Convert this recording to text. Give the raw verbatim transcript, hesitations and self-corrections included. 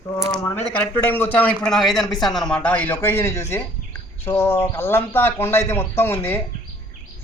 So మనమైతే correct టైంకి వచ్చాము ఇప్పుడు నాకైతే అనిపిస్తుంది అనమాట ఈ లొకేషన్ చూసి. సో కళ్ళంతా కొండ అయితే మొత్తం ఉంది.